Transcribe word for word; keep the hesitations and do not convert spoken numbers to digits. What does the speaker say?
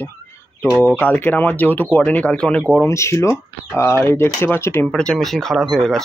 তো কালকের আমার যেহেতু করেনি, কালকে অনেক গরম ছিল। আর এই দেখতে পাচ্ছ টেম্পারেচার মেশিন খারাপ হয়ে গেছে।